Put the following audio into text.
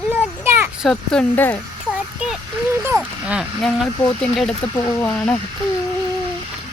സ്വത്തുണ്ട്. ആ, ഞങ്ങൾ പോത്തിന്റെ അടുത്ത് പോവാണ്.